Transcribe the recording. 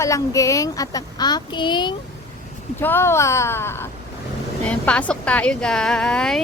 Palanggeng at ang aking jowa. Ayan, pasok tayo, guys.